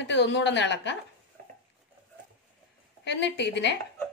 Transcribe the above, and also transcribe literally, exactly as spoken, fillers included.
എന്നിട്ട് ഇതൊന്നുകൂടെ ഒന്ന് ഇളക്കാം. എന്നിട്ട് ഇതിനെ